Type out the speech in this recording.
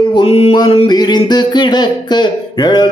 உன்மனம் விரிந்து கிடக்க நிழல்.